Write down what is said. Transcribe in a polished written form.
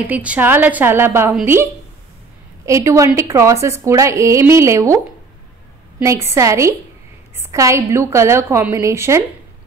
అయితే చాలా చాలా బాగుంది. ఎటువంటి క్రాసెస్ కూడా ఏమీ లేవు. Next sari sky blue colour combination.